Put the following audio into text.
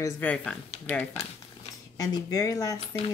It was very fun, very fun. And the very last thing